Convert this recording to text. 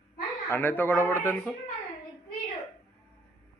అన్నయ్యతో గొడవ పడితే ఎందుకు? లిక్విడ్.